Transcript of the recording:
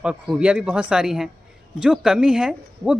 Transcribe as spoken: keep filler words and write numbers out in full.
और खूबियाँ भी बहुत सारी हैं। जो कमी है वो।